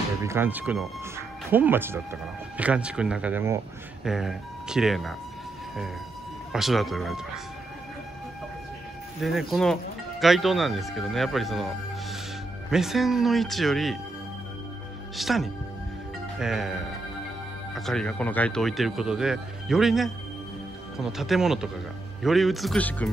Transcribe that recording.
美観地区の本町だったかな。美観地区の中でも、綺麗な、場所だと言われてます。でね、この街灯なんですけどね、やっぱりその目線の位置より下に、明かりがこの街灯を置いてることで、よりね、この建物とかがより美しく。